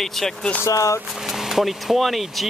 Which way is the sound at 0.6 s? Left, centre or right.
Left.